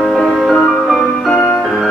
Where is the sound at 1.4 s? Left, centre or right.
Left.